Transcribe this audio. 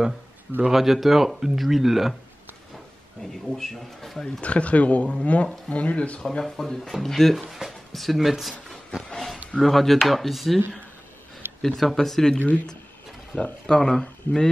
Le radiateur d'huile. Ah, il est gros celui-là. Ah, il est très très gros. Au moins mon huile elle sera bien refroidie. L'idée c'est de mettre le radiateur ici et de faire passer les durites là, par là. Mais